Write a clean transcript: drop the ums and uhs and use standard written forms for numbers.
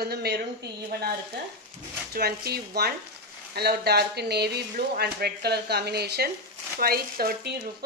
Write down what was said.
வந்து மெரூனுக்கு ஈவனாக இருக்கு. 21. நல்ல ஒரு dark navy blue and red colour combination, 530 rupees.